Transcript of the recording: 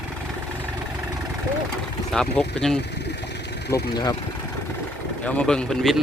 36ก็ยัง ลมอยู่ครับ เดี๋ยวมาเบิ่งเพิ่นวิน